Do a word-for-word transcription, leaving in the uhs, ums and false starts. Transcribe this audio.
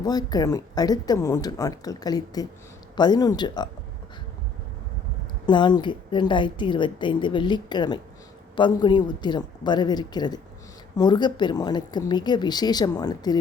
செவ்வாய்க்கிழமை அடுத்த மூன்று நாட்கள் கழித்து பதினொன்று நான்கு ரெண்டாயிரத்தி இருபத்தைந்து வெள்ளிக்கிழமை பங்குனி உத்திரம் வரவிருக்கிறது. முருகப்பெருமானுக்கு மிக விசேஷமான திரு.